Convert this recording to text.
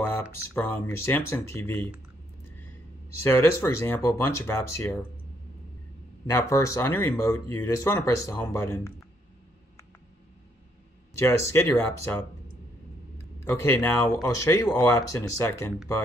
Apps from your Samsung TV. So just for example, a bunch of apps here. Now first, on your remote, you just want to press the home button. Just get your apps up. Okay, now I'll show you all apps in a second, but